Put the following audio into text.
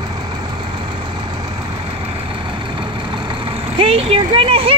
Pete, you're gonna hit.